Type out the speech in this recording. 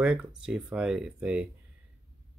Quick, let's see if they.